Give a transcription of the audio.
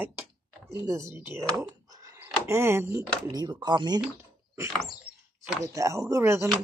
Like in this video and leave a comment so that the algorithm